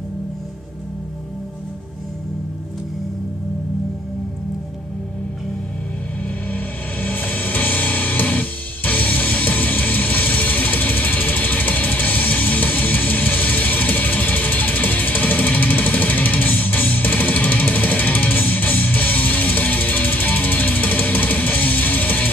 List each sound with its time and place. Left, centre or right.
6.5 s music: left